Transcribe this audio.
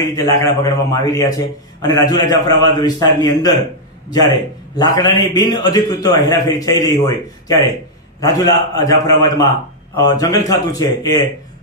રીતે લાકડા પકડવામાં આવી રહ્યા છે અને રાજુલા જાફરાબાદ વિસ્તારની અંદર જ્યારે લાકડાની બિન અધિકૃત હેરાફેરી થઈ રહી હોય ત્યારે રાજુલા જાફરાબાદમાં જંગલ ખાતું છે એ.